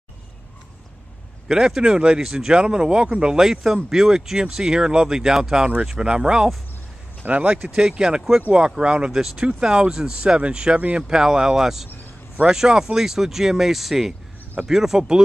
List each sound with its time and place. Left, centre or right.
1.5 s speech: centre
7.2 s speech: right
9.1 s speech: centre